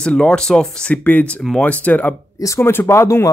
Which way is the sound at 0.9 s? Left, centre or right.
Left.